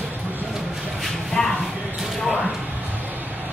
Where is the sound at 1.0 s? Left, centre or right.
Centre.